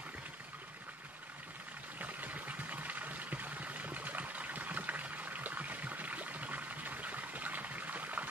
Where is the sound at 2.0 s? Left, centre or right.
Right.